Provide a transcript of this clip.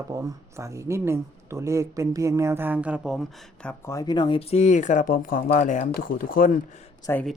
ผมฝากอีกนิดนึงตัวเลขเป็นเพียงแนวทางครับผมครับขอให้พี่น้อง FC ครับผมของบ่าวแหลมทุกคู่ทุกคนใส่วิ